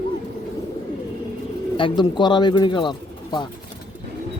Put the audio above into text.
একদম কড়া বেগুনি কালার পা।